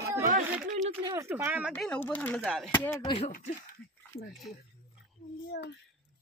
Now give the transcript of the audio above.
બસ એટલું નથી લેવાતું. પાણામાં દઈને ઊભો થવા મજા આવે. કે ગયો.